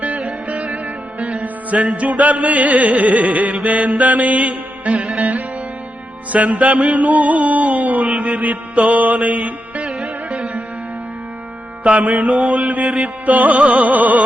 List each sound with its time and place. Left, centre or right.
0.4 s music: right
1.8 s music: right
6.3 s music: right
8.8 s mantra: right
10.0 s music: centre
11.8 s music: right